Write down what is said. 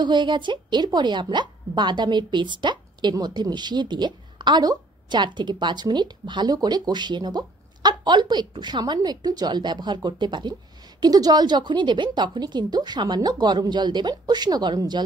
হয়ে গেছে। এরপরে আমরা বাদামের পেস্টটা এর মধ্যে মিশিয়ে দিয়ে আরও 4 থেকে 5 মিনিট ভালো করে কষিয়ে নেব। আর অল্প একটু, সামান্য একটু জল ব্যবহার করতে পারেন, কিন্তু জল যখনই দেবেন তখনই কিন্তু সামান্য গরম জল দেবেন, উষ্ণ গরম জল।